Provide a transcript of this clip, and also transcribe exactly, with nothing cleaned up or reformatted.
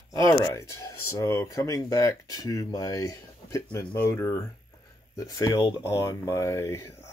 All right, so coming back to my Pittman motor that failed on my